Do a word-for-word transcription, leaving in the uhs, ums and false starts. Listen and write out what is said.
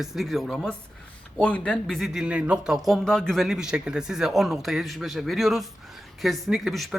Kesinlikle olamaz. O yüzden bizi dinleyin nokta com'da güvenli bir şekilde size on nokta yetmiş beşe veriyoruz. Kesinlikle bir şüphe.